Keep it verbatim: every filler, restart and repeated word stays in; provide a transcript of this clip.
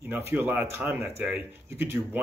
You know, if you have a lot of time that day, you could do one.